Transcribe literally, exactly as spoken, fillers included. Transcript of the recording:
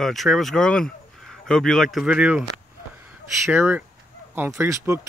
Uh, Travis Garland. Hope you liked the video. Share it on Facebook.